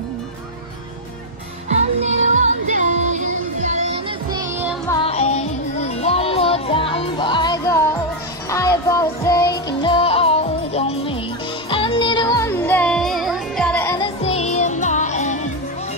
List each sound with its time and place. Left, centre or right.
1.7 s music: right
4.3 s music: centre
5.0 s music: left